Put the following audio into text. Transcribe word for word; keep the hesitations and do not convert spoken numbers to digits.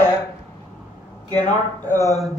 Cannot uh,